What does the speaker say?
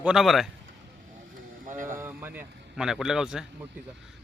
कोणाबर आहे? मन्या. म्हणे कुठल्या गावचं आहे? मोठीचा.